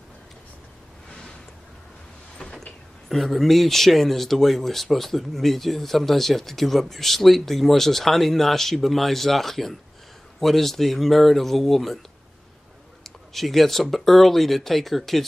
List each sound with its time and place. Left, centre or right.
3.1 s speech: centre
13.0 s speech: centre